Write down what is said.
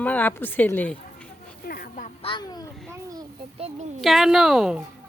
আমার আপু ছেলে। না বাবা, আমি এটা নিয়ে যেতে দিই। কেন?